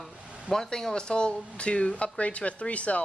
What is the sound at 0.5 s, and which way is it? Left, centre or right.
A woman's voice, centre.